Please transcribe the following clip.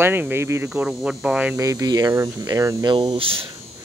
Planning maybe to go to Woodbine, maybe Erin Mills.